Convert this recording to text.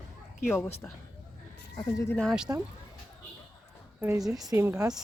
কি অবস্থা। এখন যদি না আসতাম, এই যে সিম গাছ।